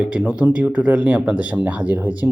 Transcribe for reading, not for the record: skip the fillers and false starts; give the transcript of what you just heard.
একটি নতুন টিউটোরিয়াল নিয়ে আপনাদের সামনে হাজির হয়েছি।